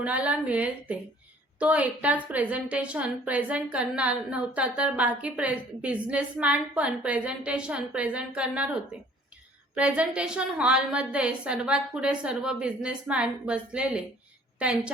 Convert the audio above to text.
कोणाला मिळेल ते. तो एकटाच प्रेझेंटेशन प्रेझेंट करणार नव्हता, तर बाकी बिझनेसमॅन पण प्रेझेंटेशन प्रेझेंट करणार होते. प्रेझेंटेशन हॉलमध्ये सर्वात पुढे सर्व बिझनेसमॅन बसलेले. त्यांच्या.